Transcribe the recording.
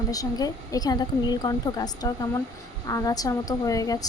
সঙ্গে। এখানে দেখো নীলকণ্ঠ গাছটাও কেমন আগাছার মতো হয়ে গেছে।